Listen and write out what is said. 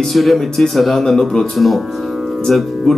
ఐశ్వర్యం ఇచ్చి సదా నన్ను బ్రోచును. Good.